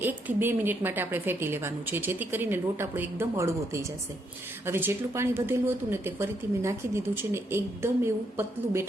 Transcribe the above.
1થી 2 minute માટે આપણે fatty લેવાનું છે, જેથી કરીને લોટ આપણો એકદમ હળવો થઈ જશે. હવે જેટલું પાણી વધેલું હતું ને તે ફરીથી મેં નાખી દીધું છે ને એકદમ એવું પતલું બેટર.